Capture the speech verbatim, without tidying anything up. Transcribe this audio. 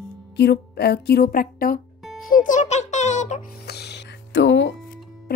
कीरो कीरोप्रैक्टर। कीरोप्रैक्टर है तो। तो।